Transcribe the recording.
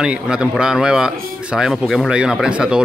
Una temporada nueva, sabemos porque hemos leído en la prensa todo.